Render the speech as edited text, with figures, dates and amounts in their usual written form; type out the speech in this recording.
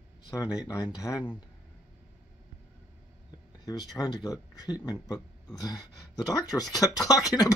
7, 8, 9, 10. He was trying to get treatment, but the doctors kept talking about.